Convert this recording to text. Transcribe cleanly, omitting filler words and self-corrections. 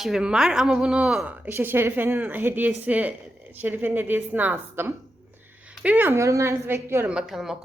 Çivim var ama bunu işte Şerife'nin hediyesini astım. Bilmiyorum, yorumlarınızı bekliyorum bakalım o.